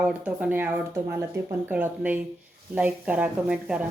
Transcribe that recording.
आवडतो का नाही आवडतो मला ते पण कळत नाही. लाईक करा, कमेंट करा.